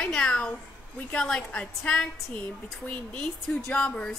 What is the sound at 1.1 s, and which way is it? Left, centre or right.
Speech, centre.